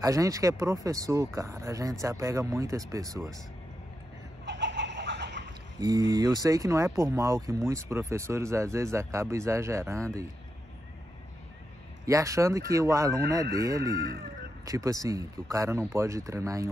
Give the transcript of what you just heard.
A gente que é professor, cara, a gente se apega a muitas pessoas. E eu sei que não é por mal que muitos professores às vezes acabam exagerando e achando que o aluno é dele. Tipo assim, que o cara não pode treinar em